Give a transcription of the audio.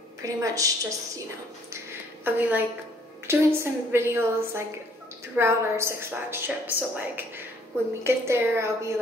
Pretty much just, you know, I'll be like doing some videos like throughout our Six Flags trip. So like when we get there, I'll be